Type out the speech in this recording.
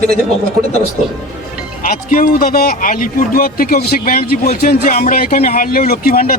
যাবো, আমরা কোর্টের দ্বারস্থ হব। আজকেও দাদা আলিপুরদুয়ার থেকে অভিষেক ব্যানার্জি বলছেন যে আমরা এখানে হারলেও লক্ষ্মী ভাণ্ডার।